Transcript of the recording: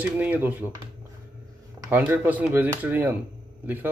नहीं है दोस्त लोग, 100% वेजिटेरियन लिखा।